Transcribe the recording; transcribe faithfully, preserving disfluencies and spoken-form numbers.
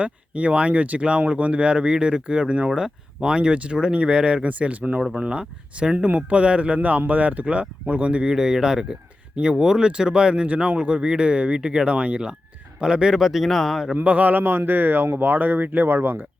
நீங்கள் வாங்கி வச்சுக்கலாம். உங்களுக்கு வந்து வேறு வீடு இருக்குது அப்படின்னா கூட வாங்கி வச்சுட்டு கூட நீங்கள் வேறு யாருக்கும் சேல்ஸ் பண்ண கூட பண்ணலாம். சென்ட் முப்பதாயிரத்துலேருந்து ஐம்பதாயிரத்துக்குள்ளே உங்களுக்கு வந்து வீடு இடம் இருக்குது. நீங்கள் ஒரு லட்ச ரூபாய் இருந்துச்சுன்னா உங்களுக்கு ஒரு வீடு வீட்டுக்கு இடம் வாங்கிடலாம். பல பேர் பார்த்திங்கன்னா ரொம்ப காலமாக வந்து அவங்க வாடகை வீட்டிலே வாழ்வாங்க.